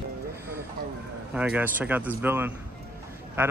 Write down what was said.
All right, guys, check out this building.